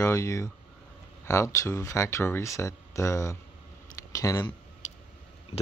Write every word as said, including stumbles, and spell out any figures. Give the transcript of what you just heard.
Show you how to factory reset the Canon.